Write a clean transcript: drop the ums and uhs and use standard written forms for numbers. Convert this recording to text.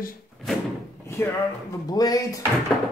Here the blade.